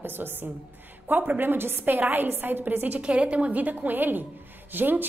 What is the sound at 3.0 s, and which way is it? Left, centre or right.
A woman's voice, right.